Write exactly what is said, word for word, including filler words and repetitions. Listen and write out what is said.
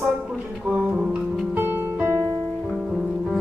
Saco de pão.